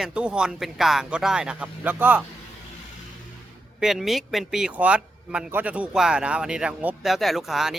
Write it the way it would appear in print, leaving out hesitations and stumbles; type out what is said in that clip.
ยนตู้ horn เป็นกลางก็ได้นะครับ แล้วก็ เปลี่ยน mix เป็น pre cross มันก็จะถูกกว่านะครับ อันนี้งบแล้วแต่ลูกค้าอันนี้